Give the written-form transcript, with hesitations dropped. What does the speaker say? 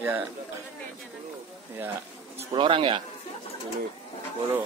Ya. Ya, 10 orang ya? 10. 10.